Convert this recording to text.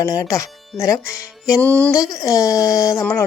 കേട്ടോ. അന്നേരം എന്ത് നമ്മൾ.